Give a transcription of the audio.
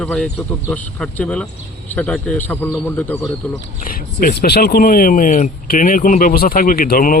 এই চতুর্দশ খার্চি মেলা সেটাকে সাফল্যমণ্ডিত করে তোলো। স্পেশাল কোনো ট্রেনের কোনো ব্যবস্থা থাকবে কি ধর্মনগর?